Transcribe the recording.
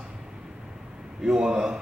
You wanna.